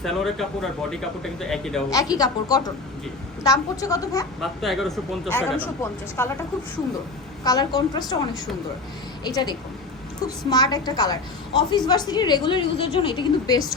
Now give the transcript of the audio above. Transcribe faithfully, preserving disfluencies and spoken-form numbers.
সালোয়ারের কাপড় আর বডি কাপড়টা কিন্তু একই দেওয়া হচ্ছে। একই কাপড়, কটন। জি। দাম পড়ছে কত ভাই? মাত্র এগারোশো পঞ্চাশ টাকা। এগারোশো পঞ্চাশ। কালারটা খুব সুন্দর, কালার কন্ট্রাস্টটা অনেক সুন্দর। এটা দেখুন, খুব স্মার্ট একটা colour. Office, varsity, regular ইউজের জন্য এটা কিন্তু বেস্ট।